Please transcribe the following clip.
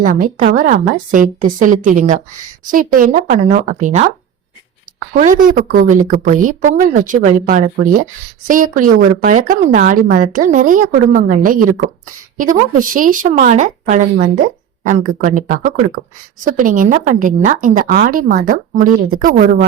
எல்லாமே தவறாம சேர்த்து செலுத்திடுங்க. ஸோ இப்போ என்ன பண்ணணும் அப்படின்னா, குலதெய்வ கோவிலுக்கு போய் பொங்கல் வச்சு வழிபாடக்கூடிய செய்யக்கூடிய ஒரு பழக்கம் இந்த ஆடி மாதத்துல நிறைய குடும்பங்கள்ல இருக்கும். இதுவும் விசேஷமான பலன் வந்து நமக்கு கண்டிப்பாக கொடுக்கும். ஸோ இப்போ நீங்க என்ன பண்றீங்கன்னா, இந்த ஆடி மாதம் முடிகிறதுக்கு ஒரு